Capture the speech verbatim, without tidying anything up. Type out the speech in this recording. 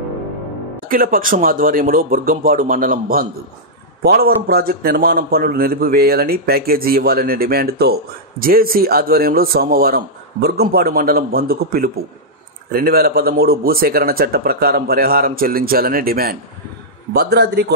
అఖిలపక్షం ఆధ్వర్యంలో బూర్గంపాడు మండలం బంద్. పోలవరం ప్రాజెక్టు నిర్మాణం పనులు నిలిపివేయాలని, ప్యాకేజీ ఇవ్వాలనే డిమాండ్తో జేఏసీ ఆధ్వర్యంలో సోమవారం బూర్గంపాడు మండలం బంద్కు పిలుపు. రెండు వేల పదమూడు భూసేకరణ చట్ట ప్రకారం పరిహారం చెల్లించాలని డిమాండ్. భద్రాద్రి.